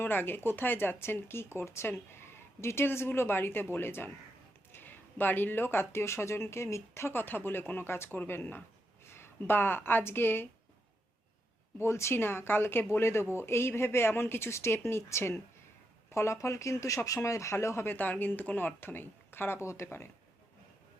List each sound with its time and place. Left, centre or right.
0.0 s speech: left
11.8 s speech: left
17.9 s speech: left